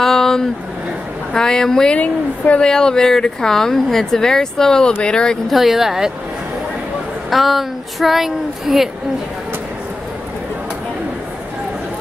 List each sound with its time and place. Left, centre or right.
0.0 s a sound: centre
1.3 s speech: centre
2.0 s a woman's voice: left
2.6 s speech: centre
5.5 s speech: centre
7.2 s speech: centre